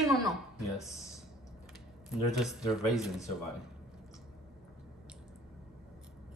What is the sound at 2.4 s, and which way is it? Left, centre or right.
Speech, centre.